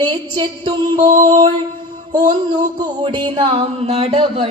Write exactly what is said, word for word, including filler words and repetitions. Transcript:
വിളിച്ചെത്തുമ്പോൾ ഒന്നുകൂടി നാം നടവ.